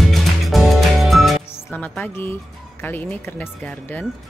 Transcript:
Selamat pagi. Kali ini Kernes Garden.